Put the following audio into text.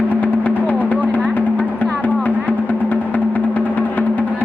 โอ้ดูเห็นไหมมันอุตส่าห์บอกนะ